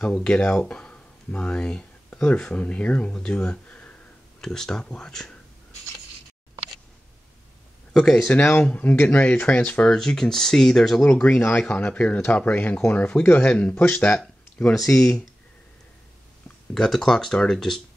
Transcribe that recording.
I will get out my other phone here and we'll do a stopwatch. Okay, so now I'm getting ready to transfer. As you can see, there's a little green icon up here in the top right hand corner. If we go ahead and push that, you're going to see got the clock started. Just